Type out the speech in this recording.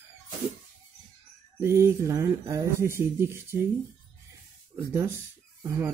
एक लाइन ऐसे सीधी खींचेगी, 10 हमारे।